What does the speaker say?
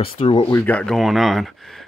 Through what we've got going on.